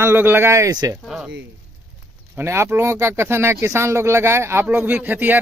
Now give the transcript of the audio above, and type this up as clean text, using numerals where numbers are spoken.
लोग लगाए इसे। माने आप लोगों का कथन है किसान लोग लगाए, आप लोग भी खेतिहर।